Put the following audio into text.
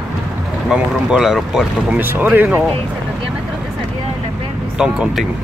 Vamos rumbo al aeropuerto con mi sobrino Don Contín.